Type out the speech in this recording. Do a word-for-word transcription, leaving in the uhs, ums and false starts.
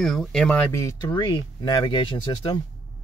New M I B three navigation system.